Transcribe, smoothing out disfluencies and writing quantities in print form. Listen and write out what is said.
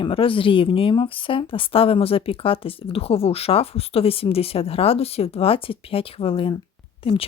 Розрівнюємо все та ставимо запікатись в духову шафу 180 градусів 25 хвилин. Тим